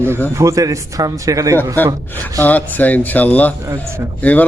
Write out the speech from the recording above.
ভূতের স্থান সেখানে ঘুরবো। আচ্ছা ইনশাল্লাহ। আচ্ছা। এবার।